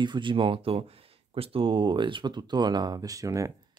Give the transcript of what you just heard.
Fujimoto, questo soprattutto la versione